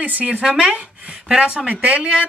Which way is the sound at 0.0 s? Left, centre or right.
Right.